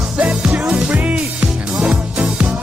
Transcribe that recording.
Set you free.